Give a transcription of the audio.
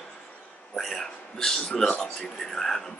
But yeah, this is a little update video. I haven't